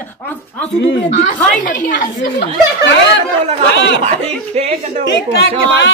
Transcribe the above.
आंसू तुम्हें दिखाई न दिए। केक तो लगा भाई, केक तो। ठीक ठाक के बाद।